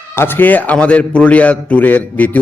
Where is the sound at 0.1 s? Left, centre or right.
Centre.